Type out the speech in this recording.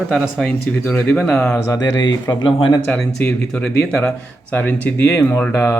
তারা 6 ইঞ্চি ভিতরে দিবেন, আর যাদের এই প্রবলেম হয় না 4 ইঞ্চির ভিতরে দিয়ে, তারা 4 ইঞ্চি দিয়ে এই মলটা।